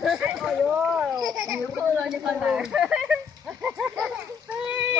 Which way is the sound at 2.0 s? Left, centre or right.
Centre.